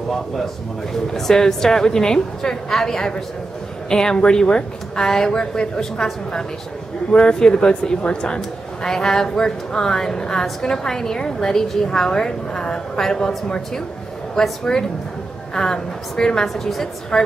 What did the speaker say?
So start out with your name. Sure, Abby Iverson. And where do you work? I work with Ocean Classroom Foundation. What are a few of the boats that you've worked on? I have worked on Schooner Pioneer, Letty G. Howard, Pride of Baltimore 2, Westward, Spirit of Massachusetts,